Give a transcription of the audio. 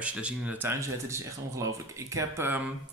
Als je daar zien in de tuin zet, het is echt ongelooflijk. Ik heb